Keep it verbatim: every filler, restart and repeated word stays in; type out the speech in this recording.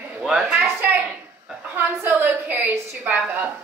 What? Hashtag Han Solo carries Chewbacca.